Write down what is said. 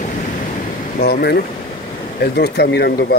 Más o menos. El dron está mirando para